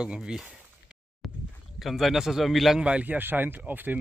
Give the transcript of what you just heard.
Irgendwie. Kann sein, dass das irgendwie langweilig erscheint auf dem